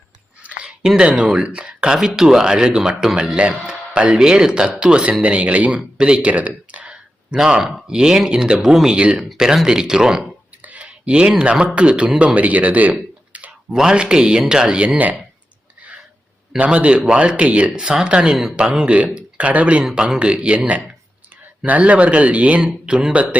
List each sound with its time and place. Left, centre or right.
0.6 s a man's voice: centre
6.1 s a sound: right
7.3 s speech: centre
9.0 s a man's voice: right
10.6 s speech: right
13.7 s a man's voice: centre; by 15.1 s right
16.6 s a man's voice: right
19.8 s a man's voice: centre
21.7 s a man's voice: right